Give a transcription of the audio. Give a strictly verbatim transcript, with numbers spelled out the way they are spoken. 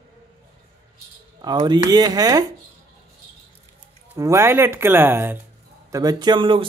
और ये है वायलेट कलर। तो बच्चों हम लोग।